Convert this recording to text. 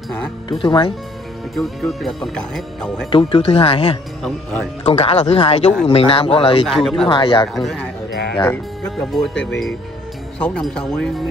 Hả? Chú thứ mấy? Chú là con cả hết, đầu hết. Chú thứ hai ha. Đúng rồi. Con cả là thứ hai chú, miền Nam con là chú hai. Dạ. Thứ hai, ừ. Dạ. Thì rất là vui tại vì 6 năm sau mới.